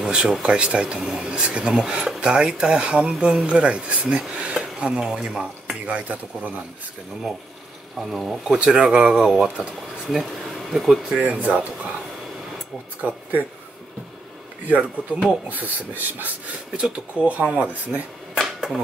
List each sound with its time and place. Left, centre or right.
0.0 s speech: centre
8.0 s speech: centre
8.7 s speech: centre
9.1 s speech: centre
10.7 s speech: centre
11.1 s speech: right
13.0 s speech: right
14.7 s speech: centre
15.5 s speech: right
18.4 s a sound: centre